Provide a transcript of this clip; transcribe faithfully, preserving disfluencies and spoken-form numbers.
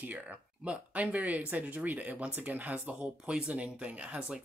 Here. But I'm very excited to read it. It once again has the whole poisoning thing. It has like